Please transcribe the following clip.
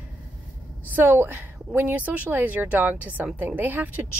So when you socialize your dog to something, they have to